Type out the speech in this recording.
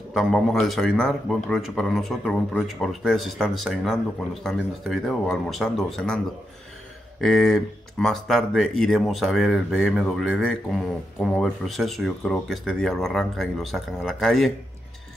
Vamos a desayunar. Buen provecho para nosotros, buen provecho para ustedes si están desayunando cuando están viendo este video, o almorzando o cenando. Más tarde iremos a ver el BMW, cómo va el proceso. Yo creo que este día lo arrancan y lo sacan a la calle.